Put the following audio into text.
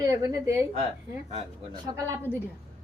দেই। হ্যাঁ হ্যাঁ। সকালে আপনি দুইটা।